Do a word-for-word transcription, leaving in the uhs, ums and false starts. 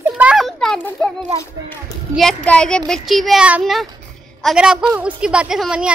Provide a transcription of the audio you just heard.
सुबह हम पैदल चले जाते हैं। यस गाइस, ये बच्ची पे आप ना, अगर आपको उसकी बातें समझ नहीं।